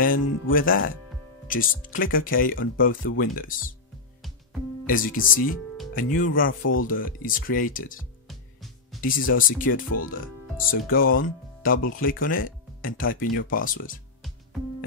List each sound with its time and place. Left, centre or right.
0.0 s speech: left
4.8 s speech: left
6.8 s speech: left
8.3 s music: centre
9.0 s speech: left